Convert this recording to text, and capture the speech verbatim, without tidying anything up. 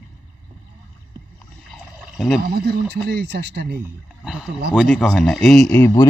তাহলে আমাদের অঞ্চলে এই চাষটা নেই, এটা তো লাভ। ওইদিকে হয় না। এই এই।